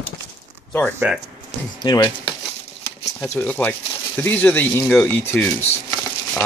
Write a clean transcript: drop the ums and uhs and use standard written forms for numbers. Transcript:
Sorry, back. Anyway, that's what it looked like. So these are the Engco E2s.